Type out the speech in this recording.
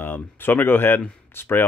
So I'm gonna go ahead and spray